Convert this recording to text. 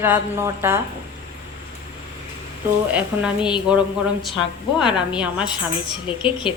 রাত 9টা। তো এখন আমি এই গরম গরম ছাঁকবো আর আমি আমার স্বামী ছেলেকে খেতে।